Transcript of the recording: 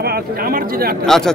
আমার যেটা। আচ্ছা।